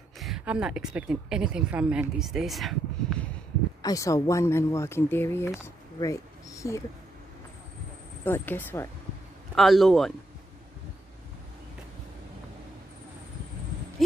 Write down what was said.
I'm not expecting anything from men these days. I saw one man walking. There he is, right here. But guess what? Alone.